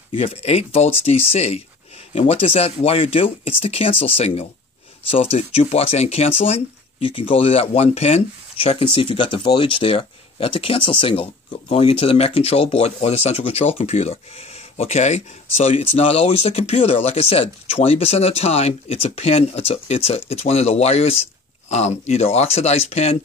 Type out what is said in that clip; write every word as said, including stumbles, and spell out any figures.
You have eight volts D C. And what does that wire do? It's the cancel signal. So if the jukebox ain't canceling, you can go to that one pin, check and see if you got the voltage there at the cancel signal, going into the mech control board or the central control computer. Okay, so it's not always the computer. Like I said, twenty percent of the time, it's a pin, it's a, it's a, it's one of the wires, um, either oxidized pin.